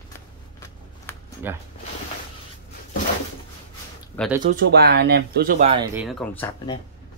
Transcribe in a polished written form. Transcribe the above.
Rồi. Rồi tới túi số 3 anh em, túi số 3 này thì nó còn sạch anh em.